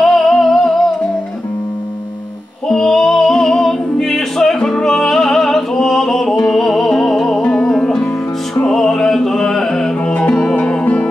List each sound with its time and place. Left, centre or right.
0.0 s music: centre
2.7 s music: centre
9.9 s music: left